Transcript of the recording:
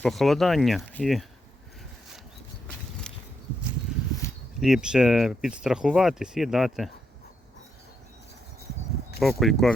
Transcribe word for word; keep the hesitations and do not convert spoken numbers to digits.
Похолодання, і ліпше підстрахуватись і дати по кулькові.